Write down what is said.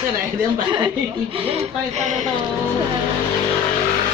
再来200，200大乐透。